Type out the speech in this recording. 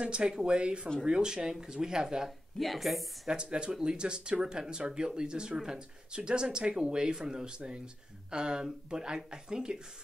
Take away from real shame, because we have that. Yes. Okay? That's what leads us to repentance. Our guilt leads us to repentance. So it doesn't take away from those things. But I think it